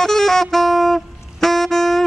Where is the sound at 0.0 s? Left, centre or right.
Centre.